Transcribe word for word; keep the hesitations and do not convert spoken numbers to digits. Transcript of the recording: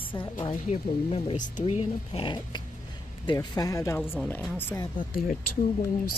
Set right here, but remember, it's three in a pack. They're five dollars on the outside, but they're two when you